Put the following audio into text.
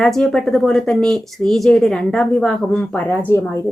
പരാജയപ്പെട്ടതുപോലെ തന്നെ ശ്രീജയുടെ രണ്ടാം വിവാഹവും പരാജയമായിരുന്നു.